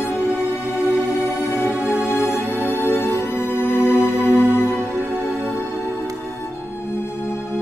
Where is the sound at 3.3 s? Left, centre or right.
Right.